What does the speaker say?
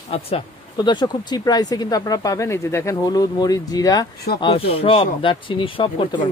আচ্ছা, তো দর্শক খুব চিপ প্রাইসে কিন্তু আপনারা পাবেন। এই যে দেখেন হলুদ, মরিচ, জিরা, সব দারচিনি সব করতে পারবেন।